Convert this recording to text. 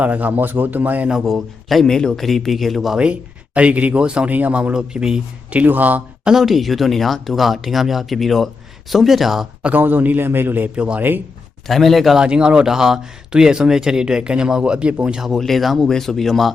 တာကမော်စကိုသူမရဲ့နောက်ကိုလိုက်မဲလို့ခရီးပေးခဲ့လို့ပါပဲ။အဲ့ဒီခရီးကိုစောင့်ထင်းရမှာမလို့ဖြစ်ပြီးဒီလူဟာအဲ့လောက်ထိယူသွနေတာသူကဒင်္ဂါးများဖြစ်ပြီးတော့ဆုံးဖြတ်တာအကောင်းဆုံးနည်းလမ်းပဲလို့လည်းပြောပါတယ်။ဒါပေမဲ့လည်းကာလာချင်းကတော့ဒါဟာသူ့ရဲ့ဆုံးဖြတ်ချက်တွေအတွက်ကံကြမ္မာကိုအပြစ်ပုံချဖို့လှည့်စားမှုပဲဆိုပြီးတော့မှ။